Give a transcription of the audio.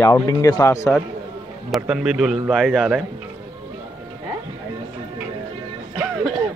Outing के साथ साथ बर्तन भी धुलवाए जा रहे हैं।